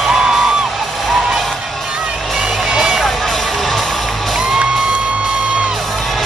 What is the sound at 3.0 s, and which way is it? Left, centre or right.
Music, centre.